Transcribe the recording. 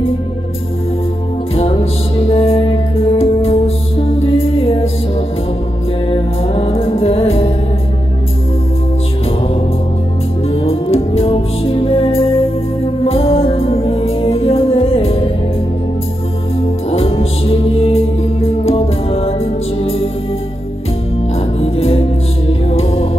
당신의 그 웃음 뒤에서 함께 하는데 철이 없는 욕심에 그 많은 미련에 당신이 있는 건 아닌지 아니겠지요.